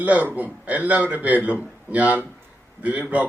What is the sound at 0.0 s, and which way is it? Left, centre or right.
A man's voice, right.